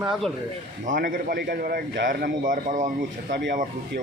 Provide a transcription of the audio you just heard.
આગળ રહેશે. મહાનગરપાલિકા દ્વારા એક જાહેરનામું બહાર પાડવામાં આવ્યું છતાં બી આવા કૃત્યો.